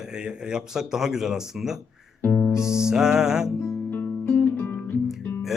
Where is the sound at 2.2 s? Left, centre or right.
Left.